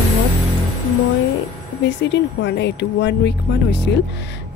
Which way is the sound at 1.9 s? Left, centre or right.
Left.